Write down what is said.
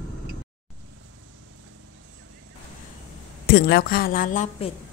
ถึงแล้วค่ะร้านลาบเป็ด